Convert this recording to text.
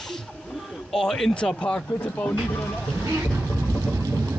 Oh, Interpark, bitte bau nie wieder eine.